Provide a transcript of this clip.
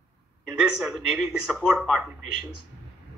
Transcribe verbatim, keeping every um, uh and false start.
In this, as the Navy, we support partner nations.